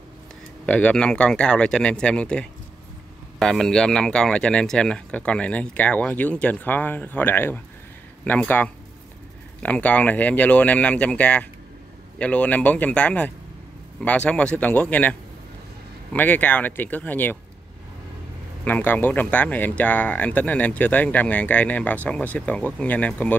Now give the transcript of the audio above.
Rồi gom 5 con cao lại cho anh em xem luôn tí. Rồi mình gom 5 con lại cho anh em xem nè. Cái con này nó cao quá, dướng trên khó để. 5 con. 5 con này thì em giao lưu anh em 500k, giao lưu anh em 480 thôi. Bao sống bao ship toàn quốc nha anh em. Mấy cái cao này tiền cước hơi nhiều. 5 con 480 thì em cho em tính anh em chưa tới 100.000 cây nên em bao sống bao ship toàn quốc nha anh em. Combo.